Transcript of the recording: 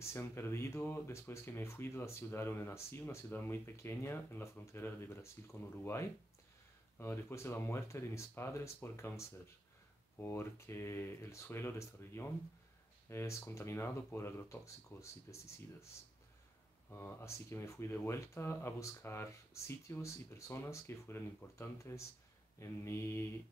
Se han perdido después que me fui de la ciudad donde nací, una ciudad muy pequeña en la frontera de Brasil con Uruguay, después de la muerte de mis padres por cáncer, porque el suelo de esta región es contaminado por agrotóxicos y pesticidas. Así que me fui de vuelta a buscar sitios y personas que fueran importantes en mi